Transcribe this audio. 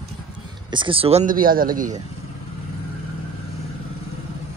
इसकी सुगंध भी आज अलग ही है।